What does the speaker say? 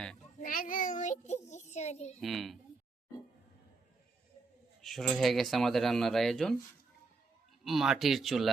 শুরু হয়ে গেছে আমাদের রান্নার আয়োজন। মাটির চুলা।